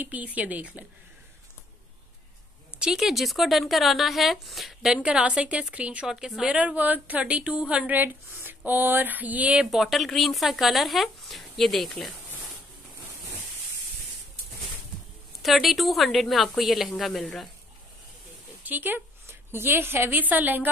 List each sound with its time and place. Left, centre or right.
0.0 s a sound: right
2.8 s speech: centre
4.8 s a woman's voice: centre
6.0 s speech: centre
6.5 s a woman's voice: right
7.9 s a sound: right
9.7 s speech: centre
15.4 s speech: centre
18.6 s speech: right
19.2 s a woman's voice: right
20.1 s a sound: right